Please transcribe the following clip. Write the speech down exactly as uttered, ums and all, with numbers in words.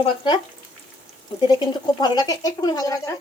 পাতা দিলে কিন্তু খুব ভালো লাগে। একটুখানি ভাজা ভাজা।